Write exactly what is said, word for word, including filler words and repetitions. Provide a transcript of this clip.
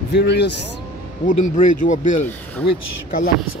Various wooden bridges were built, which collapsed.